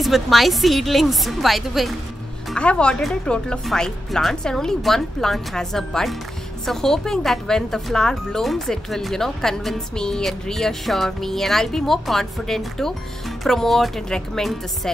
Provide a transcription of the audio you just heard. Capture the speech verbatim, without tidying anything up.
With my seedlings, by the way. I have ordered a total of five plants and only one plant has a bud. So hoping that when the flower blooms, it will, you know, convince me and reassure me, and I'll be more confident to promote and recommend the seller.